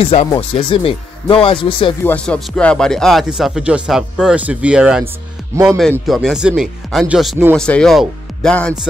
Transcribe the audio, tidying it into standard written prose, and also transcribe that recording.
Is a must, you see me? Now, as we say, if you a subscriber, the artist have to just have perseverance, momentum, you see me? And just know, say, yo, dance.